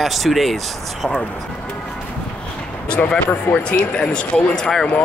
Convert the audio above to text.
Past 2 days, it's horrible. It's November 14th, and this whole entire mall